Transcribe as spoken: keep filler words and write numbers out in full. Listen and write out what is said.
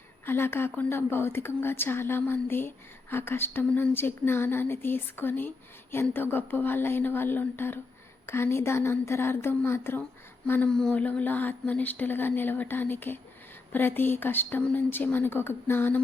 అలా కాకుండా భౌతికంగా చాలామంది ఆ కష్టం నుంచి జ్ఞానాన్ని తీసుకొని ఎంతో గొప్ప వాళ్ళు అయిన వాళ్ళు ఉంటారు. కానీ దాని అంతరార్థం మాత్రం మనం మూలంలో ఆత్మనిష్ఠులుగా నిలవటానికే. ప్రతి కష్టం నుంచి మనకు ఒక జ్ఞానం.